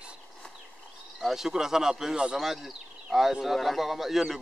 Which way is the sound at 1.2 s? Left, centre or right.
Centre.